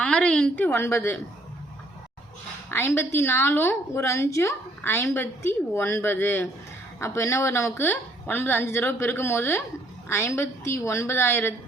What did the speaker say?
6 into 9 54-உம் ஒரு 5-உம் 59. அப்போ என்ன வரும் நமக்கு? 9 5 தடவை பெருக்கும் போது 59,000.